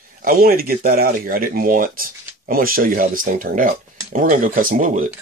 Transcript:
I wanted to get that out of here. I didn't want, I'm going to show you how this thing turned out. And we're going to go cut some wood with it.